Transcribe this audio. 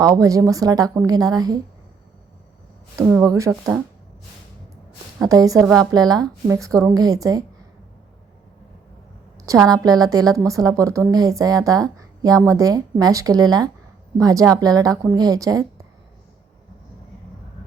पावभाजी मसाला टाकून घेणार आहे. तुम्ही बघू शकता. आता हे सर्व आपल्याला मिक्स करून घ्यायचं आहे. छान आपल्याला तेलात मसाला परतून घ्यायचा आहे. आता यामध्ये मॅश केलेल्या भाज्या आपल्याला टाकून घ्यायच्या आहेत.